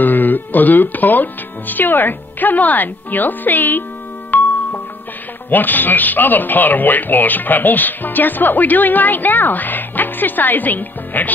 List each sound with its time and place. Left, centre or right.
0.0 s speech: left
4.3 s music: left
5.5 s speech: left